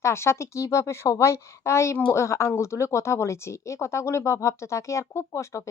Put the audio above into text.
তার সাথে কীভাবে সবাই আঙ্গুল তুলে কথা বলেছে। এই কথাগুলো ভাবতে থাকি আর খুব কষ্ট।